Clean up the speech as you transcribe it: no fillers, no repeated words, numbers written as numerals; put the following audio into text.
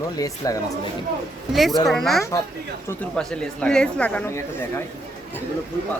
Less লাগানো আছে দেখেন। লেস করা না? সব চতুর্পাশে লেস লাগানো। লেস লাগানো। আপনাকে একটা দেখাই, এগুলো ফুল 5।